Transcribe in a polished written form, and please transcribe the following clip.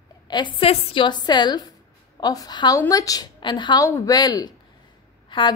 Assess yourself of how much and how well have